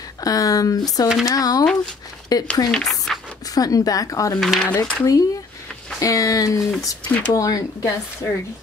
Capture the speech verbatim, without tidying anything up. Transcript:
Um, so now it prints front and back automatically, and people aren't guests or